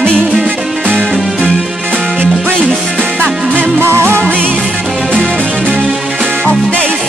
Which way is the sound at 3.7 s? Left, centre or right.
Right.